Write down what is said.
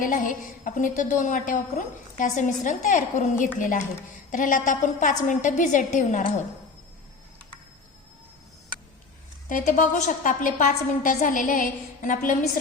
आहे. आपण इथं 2 वाट्या वापरून हे असं मिश्रण तयार करून घेतलेलं आहे. तर ह्याला आता आपण 5 मिनिटं भिजत ठेवणार आहोत. तर इथे बघू शकता आपले 5 मिनिटं झालेले आहे आणि आपलं मिश्रण.